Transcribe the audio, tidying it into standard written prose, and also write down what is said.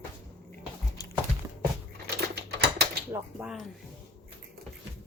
ล็อกบ้าน